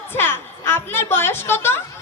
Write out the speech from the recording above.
আচ্ছা, আপনার বয়স কত?